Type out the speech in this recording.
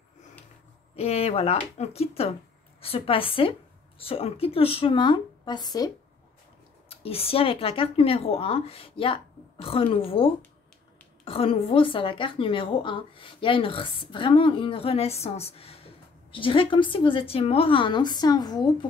Et voilà, on quitte ce passé, on quitte le chemin passé. Ici, avec la carte numéro 1, il y a renouveau. Renouveau, c'est la carte numéro 1. Il y a vraiment une renaissance. Je dirais comme si vous étiez mort à un ancien vous pour